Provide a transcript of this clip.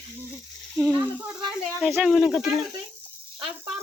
काय सांगू नका तुला. आज.